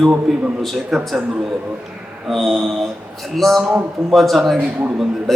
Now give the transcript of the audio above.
DOP ಬಂದು ಶೇಖರ್ ಚಂದ್ರು ಅವರು, ಎಲ್ಲನೂ ತುಂಬ ಚೆನ್ನಾಗಿ ಕೂಡಿ ಬಂದಿದೆ.